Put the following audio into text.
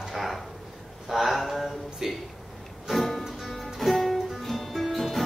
ครับ 3 4